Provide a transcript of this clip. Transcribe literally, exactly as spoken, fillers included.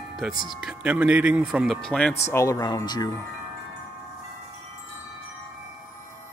that's emanating from the plants all around you.